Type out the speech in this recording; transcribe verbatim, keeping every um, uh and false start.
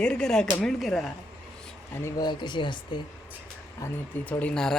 Share करा, comment करा. आणि बघा कशी हसते आणि ती थोडी नाराज.